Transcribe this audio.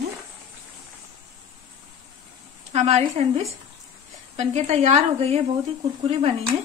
हमारी सैंडविच बनके तैयार हो गई है, बहुत ही कुरकुरी बनी है।